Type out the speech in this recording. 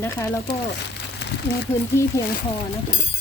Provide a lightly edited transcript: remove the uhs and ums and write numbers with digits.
นะคะ แล้วก็ มีพื้นที่เพียงพอนะคะ